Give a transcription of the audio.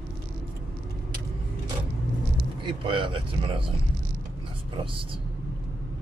I pojadę tym razem na wprost.